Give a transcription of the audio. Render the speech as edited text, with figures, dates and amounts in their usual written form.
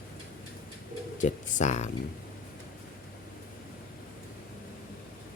73